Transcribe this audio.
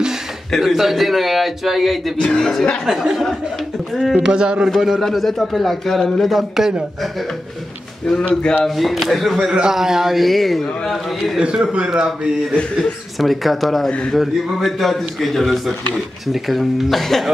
Está lleno de gacho ahí de pinillo. Me pasa error gonorrea, no se tapen la cara, no le dan pena. Tiene unos gamines. Eso fue rápido. Ay, David. Eso fue rápido. Se marica toda la dañando el. Y un momento antes que yo los toqué. Se marica es un.